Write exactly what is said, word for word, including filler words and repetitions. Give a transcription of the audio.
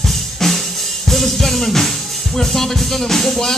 Ladies and gentlemen, we are Topic in full blast.